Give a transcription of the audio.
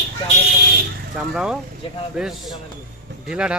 চামড়াও বেশ ঢিলা।